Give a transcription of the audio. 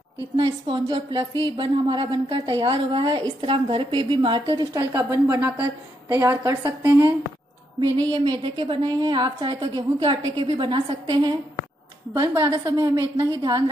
कितना स्पॉन्ज और फ्लफी बन हमारा बनकर तैयार हुआ है। इस तरह हम घर पे भी मार्केट स्टाइल का बन बनाकर तैयार कर सकते हैं। मैंने ये मैदे के बनाए हैं, आप चाहे तो गेहूं के आटे के भी बना सकते हैं। बन बनाते समय हमें इतना ही ध्यान।